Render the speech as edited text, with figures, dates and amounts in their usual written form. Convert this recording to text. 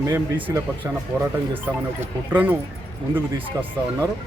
మేము బీసీల పక్షాన పోరాటం చేస్తామనే ఒక కుట్రను ముందుకు తీసుకొస్తా ఉన్నారు.